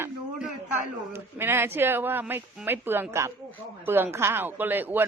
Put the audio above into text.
ไม่น่าเชื่อว่าไม่เปลืองกับเปลืองข้าวก็เลยอ้วน